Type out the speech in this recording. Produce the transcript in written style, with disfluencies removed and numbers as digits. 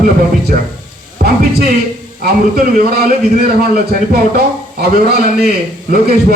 పంపించారు. పంపించి ఆ మృతుల వివరాలు, విధి నిర్వహణలో చనిపోవటం, ఆ వివరాలన్నీ లోకేష్.